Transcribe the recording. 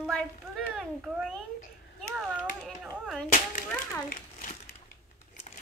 Like blue and green, yellow and orange and red.